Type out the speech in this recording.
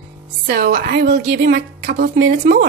So I will give him a couple of minutes more.